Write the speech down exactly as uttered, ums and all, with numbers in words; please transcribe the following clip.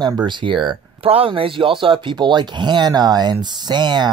Members here. Problem is, you also have people like Hannah and Sam.